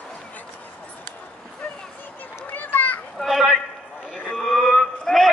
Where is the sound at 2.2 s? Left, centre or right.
Left.